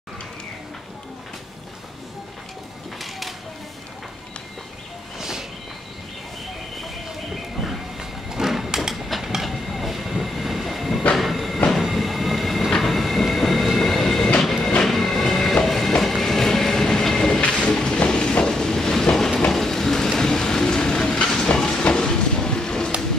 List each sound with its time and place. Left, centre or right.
3.0 s a sound: centre
7.6 s sliding door: centre
9.2 s train: centre
17.4 s train: left
19.5 s vehicle: centre
20.2 s train: centre
21.8 s a sound: centre